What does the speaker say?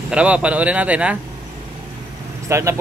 Tara po, panoorin natin ha. Start na po.